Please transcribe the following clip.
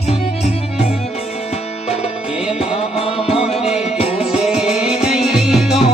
કે મામા મને જોશે નહીં તો.